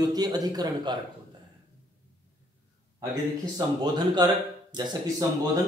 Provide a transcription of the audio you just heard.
होती है अधिकरण कारक होता है। आगे देखिए संबोधन कारक, जैसा कि संबोधन।